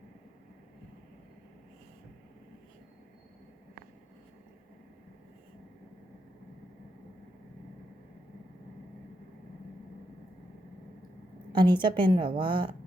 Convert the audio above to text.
อันนี้จะเป็นแบบว่า